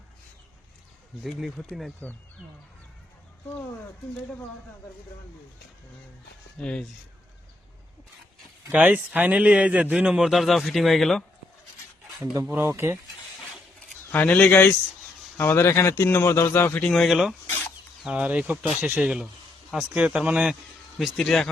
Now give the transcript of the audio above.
দেখলি ক্ষতি নাই তো। এই গাইস, ফাইনালি এই যে 2 নম্বর দরজা ফিটিং হয়ে গেল, একদম পুরো ওকে। ফাইনালি গাইস, আমাদের এখানে 3 নম্বর দরজা ফিটিং হয়ে গেল, আর এই খোপটা শেষ হয়ে গেল আজকে। তার মানে মিস্ত্রি এখন।